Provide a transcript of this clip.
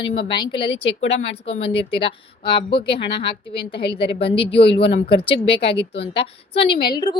ನಿಮ್ಮ ಬ್ಯಾಂಕಲ್ಲಿ ಚೆಕ್ ಕೂಡ ಮಾಡಿಸ್ಕೊಂಡ್ ಬಂದಿರ್ತೀರಾ, ಹಬ್ಬಕ್ಕೆ ಹಣ ಹಾಕ್ತೀವಿ ಅಂತ ಹೇಳಿದ್ದಾರೆ, ಬಂದಿದ್ಯೋ ಇಲ್ವೋ, ನಮ್ಮ ಖರ್ಚಿಗೆ ಬೇಕಾಗಿತ್ತು ಅಂತ. ಸೊ ನಿಮ್ಮೆಲ್ರಿಗೂ.